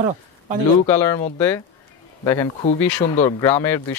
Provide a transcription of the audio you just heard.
Blue কালারের মধ্যে দেখেন খুবই সুন্দর গ্রামের।